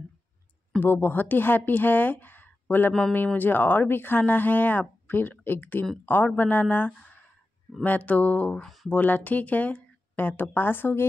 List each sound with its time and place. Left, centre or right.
0.7 s speech: left